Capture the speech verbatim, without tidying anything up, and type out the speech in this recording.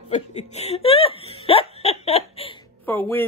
For when.